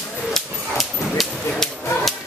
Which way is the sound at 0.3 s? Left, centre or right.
Centre.